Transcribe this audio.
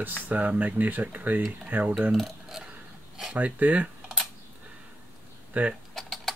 This magnetically held in plate there. That